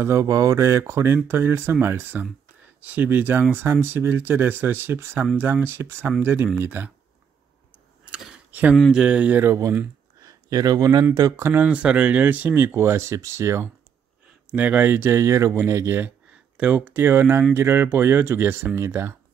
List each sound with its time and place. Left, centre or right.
0.0 s speech: right
8.5 s speech: centre
10.2 s speech: right
11.3 s speech: right
11.7 s speech: centre
12.7 s speech: right
14.5 s speech: right
16.5 s speech: centre
16.9 s speech: right